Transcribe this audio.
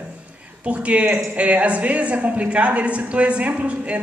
Porque, às vezes, é complicado, ele citou exemplos.